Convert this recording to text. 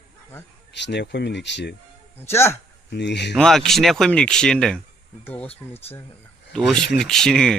खिनाया खय मिनिट खियो? मिथिया। नङा, खिनाया खय मिनिट खियो होनदों? 10 मिनिटसो जागोन। 10 मिनिट खियो।